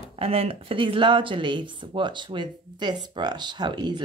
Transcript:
And then for these larger leaves, watch with this brush how easily.